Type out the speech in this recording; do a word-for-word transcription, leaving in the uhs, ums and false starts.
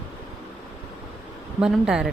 మనం డైరెక్ట్.